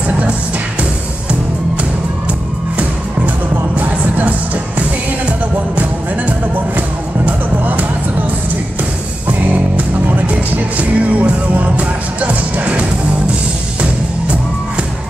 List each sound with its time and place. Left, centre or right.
3.3 s music: right
5.8 s music: right
9.3 s music: right